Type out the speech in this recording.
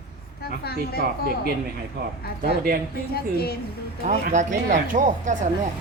ถ้าฟัง ตีกรอบเด็กเด่นไปให้พร้อม อาจจะ โอ้แดง ไม่ชัดเจนดูตัวเลข เอาอยากเห็นแล้วโชว์ก็สันเนี่ย